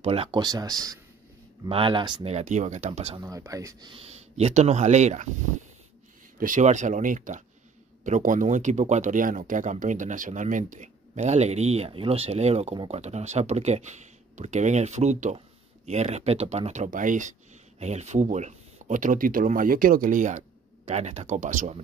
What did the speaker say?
Por las cosas malas, negativas que están pasando en el país. Y esto nos alegra. Yo soy barcelonista, pero cuando un equipo ecuatoriano queda campeón internacionalmente, me da alegría. Yo lo celebro como ecuatoriano. ¿Sabes por qué? Porque ven el fruto y el respeto para nuestro país en el fútbol. Otro título más. Yo quiero que Liga gane esta Copa Sudamericana.